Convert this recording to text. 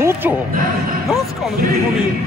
ジョなんすかあの意気込み。